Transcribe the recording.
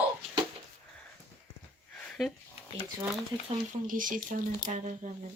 이 주황색 선풍기 시선을 따라가면.